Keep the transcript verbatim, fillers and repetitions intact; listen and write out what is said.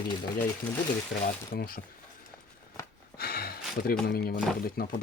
Відео. Я їх не буду відкривати, тому що потрібно мені вони будуть на.